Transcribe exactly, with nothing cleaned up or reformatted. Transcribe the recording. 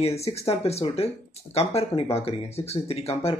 நீங்கள் six ampere சொல்லிட்டு compare பண்ணி பார்க்குறீங்க, six three compare.